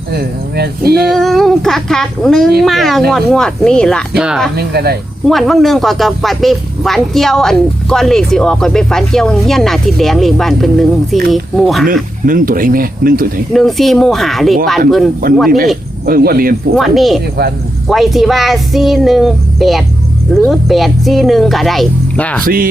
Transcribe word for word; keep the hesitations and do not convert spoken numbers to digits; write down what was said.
เออแม่นสี่ หนึ่งคักคักๆหนึ่งมางวดงวดนี่ล่ะ อ่า หนึ่งก็ได้ งวดวังหนึ่งก็ก็ไปไปฝันเจียวอันก้อนเลขสิออกก็ไปฝันเจียวเฮียนหน้าที่แดงเลขบ้านเพิ่นหนึ่งสี่หมู่หา หนึ่งหนึ่งตัวไหนแม่หนึ่งตัวไหน หนึ่งสี่หมู่หาเลขบ้านเพิ่นงวดนี้ เอองวดนี้ งวดนี้ ที่ฟัน ไว้ที่ว่าสี่หนึ่งแปดหรือแปดสี่หนึ่งก็ได้ อ่า สี่